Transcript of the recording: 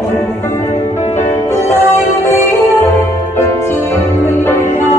Light me up, take me.